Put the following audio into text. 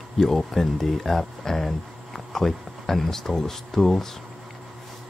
You open the app and click uninstall tools.